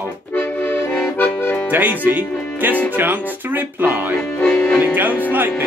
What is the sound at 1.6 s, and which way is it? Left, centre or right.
Speech, right.